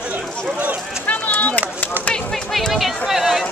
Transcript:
Come on! Quick, quick, quick, we get the photo.